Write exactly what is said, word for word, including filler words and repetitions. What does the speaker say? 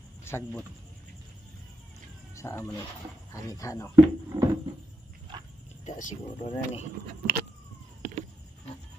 Sagbot. Sa amo ni anit no. Kita siguro na ni.